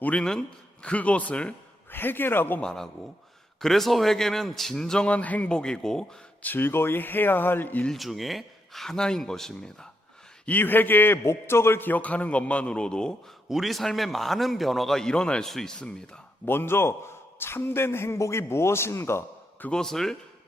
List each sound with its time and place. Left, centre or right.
0.2 s a man's voice: centre
1.9 s speech: left
2.6 s a man's voice: centre
5.0 s a man's voice: left
5.5 s speech: centre
6.4 s speech: left
7.9 s speech: centre
10.4 s speech: left
11.2 s a man's voice: left
11.8 s a man's voice: left; by 13.1 s centre
13.5 s a man's voice: centre
16.5 s a man's voice: left
19.7 s speech: centre